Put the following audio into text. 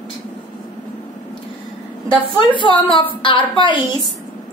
The full form of ARPA is